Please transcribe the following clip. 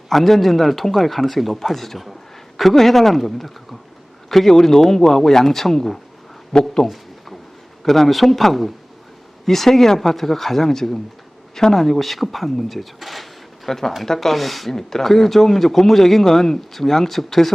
안전진단을 통과할 가능성이 높아지죠. 그거 해달라는 겁니다. 그거. 그게 우리 노원구하고 양천구, 목동, 그 다음에 송파구 이 세 개 아파트가 가장 지금 현안이고 시급한 문제죠. 그러니까 좀 안타까움이 좀 있더라고요. 그게 좀 이제 고무적인 건 지금 양측